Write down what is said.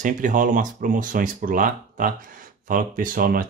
Sempre rola umas promoções por lá, tá? Fala com o pessoal no